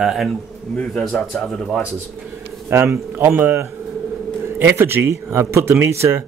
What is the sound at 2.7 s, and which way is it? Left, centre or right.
Speech, right.